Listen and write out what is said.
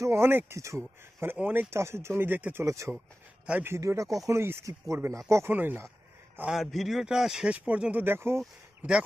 অনেক কিছু, মানে অনেক চাষের জমি দেখতে চলেছ। তাই ভিডিওটা কখনোই স্কিপ করবে না, কখনোই না। আর ভিডিওটা শেষ পর্যন্ত দেখো। দেখো।